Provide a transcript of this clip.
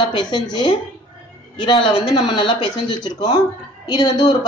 பிசைஞ்சு இறாலை வந்து நம்ம நல்லா பிசைஞ்சு வச்சுருக்கோம். இது வந்து ஒரு